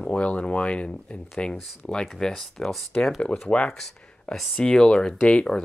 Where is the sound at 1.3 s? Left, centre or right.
Centre.